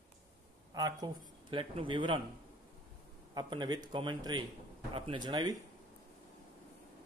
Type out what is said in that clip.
આ આખું ફ્લેટનું વિવરણ આપણને વિથ કોમેન્ટ્રી આપને જણાવી.